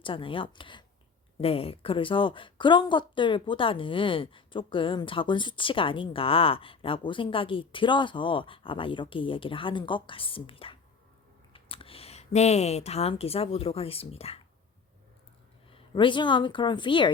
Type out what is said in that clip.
있잖아요. 네, 그래서 그런 것들보다는 조금 적은 수치가 아닌가라고 생각이 들어서 아마 이렇게 이야기를 하는 것 같습니다. 네, 다음 기사 보도록 하겠습니다. Raising Omicron fear.